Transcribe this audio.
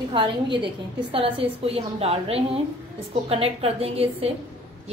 दिखा रही हूँ, ये देखें किस तरह से इसको ये हम डाल रहे हैं, इसको कनेक्ट कर देंगे इससे।